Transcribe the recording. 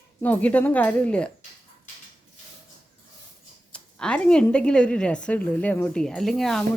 നോക്കിയിട്ടൊന്നും കാര്യമില്ല. ആരെങ്കിലും ഉണ്ടെങ്കിലേ ഒരു രസമുള്ളൂ അല്ലേ അമ്മൂട്ടി? അല്ലെങ്കിൽ.